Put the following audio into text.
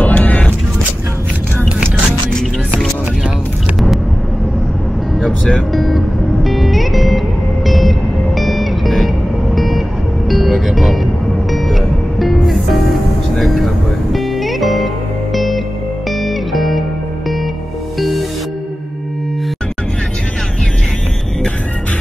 여보세요? 네. 来电话了。对，现在开会。